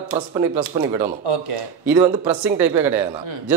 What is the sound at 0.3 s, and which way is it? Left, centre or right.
Speech, centre.